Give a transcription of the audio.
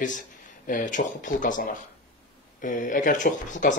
Biz çoxlu pul qazanaq. Əgər çoxlu pul.